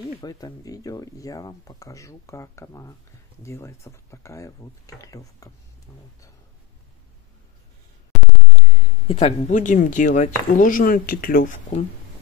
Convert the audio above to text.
И в этом видео я вам покажу, как она делается. Вот такая вот кетлевка. Вот. Итак, будем делать ложную кетлевку.